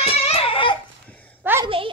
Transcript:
By the way,